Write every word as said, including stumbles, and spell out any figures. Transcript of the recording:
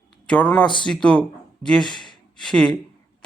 চরণাশ্রিত যে সে।